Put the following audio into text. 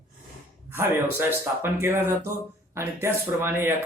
हा व्यवसाय स्थापन केला जातो आणि त्याचप्रमाणे या.